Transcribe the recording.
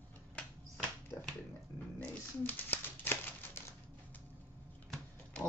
Stefan Noesen.